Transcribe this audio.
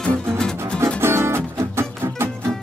(no speech)